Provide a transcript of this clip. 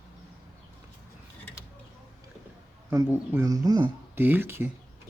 Ha, bu uyumlu mu? Değil ki.